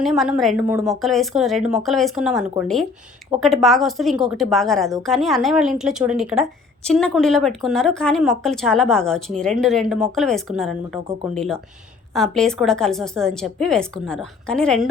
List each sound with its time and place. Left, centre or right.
0.0 s a woman's voice: centre